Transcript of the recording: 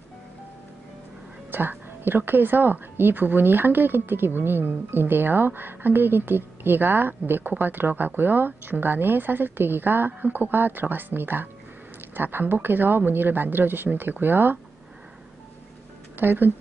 자, 이렇게 해서 이 부분이 한길긴뜨기 무늬인데요. 한길긴뜨기가 4코가 들어가고요. 중간에 사슬뜨기가 한 코가 들어갔습니다. 자, 반복해서 무늬를 만들어 주시면 되고요. 짧은